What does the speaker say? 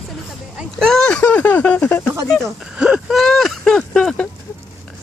Sa may tabi. Ay. Ako dito.